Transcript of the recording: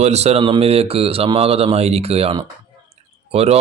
പുതുവത്സരം നമ്മിലേക്ക് സമാഗതമായിരിക്കുകയാണ്. ഓരോ.